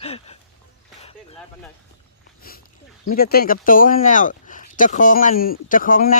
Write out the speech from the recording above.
เต้นหลายปานใด มีแต่เต้นกับโตหั่นแล้ว เจ้าของอัน เจ้าของน